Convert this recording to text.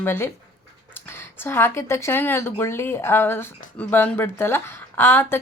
So ಹಾಕಿದ ತಕ್ಷಣ ಅದು ಗುಳ್ಳಿ ಬಂದುಬಿಡ್ತಲ್ಲ. ಆ.